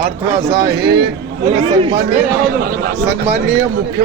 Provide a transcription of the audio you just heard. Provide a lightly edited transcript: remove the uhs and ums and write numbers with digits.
अर्थ असा आहे की सन्माननीय मुख्य.